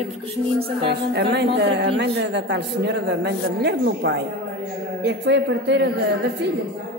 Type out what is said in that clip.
Porque os meninos andavam um A mãe da tal senhora, da mãe da mulher do meu pai, é que foi a parteira da filha.